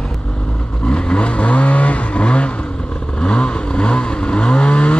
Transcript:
(no speech)